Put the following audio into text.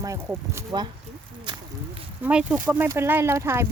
ไม่ครบวะ ไม่สุกก็ไม่เป็นไรเราถ่าย